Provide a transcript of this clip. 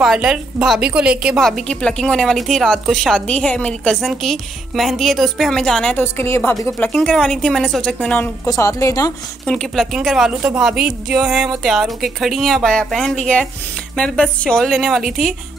Parlour भाभी को लेके, भाभी की प्लकिंग होने वाली थी, रात को शादी है मेरी कज़न की, मेहंदी है तो उस पर हमें जाना है, तो उसके लिए भाभी को प्लकिंग करवानी थी। मैंने सोचा क्यों ना उनको साथ ले जाऊँ तो उनकी प्लकिंग करवा लूँ। तो भाभी जो है वो तैयार होके खड़ी हैं, अबाया पहन लिया है। मैं भी बस शॉल लेने वाली थी।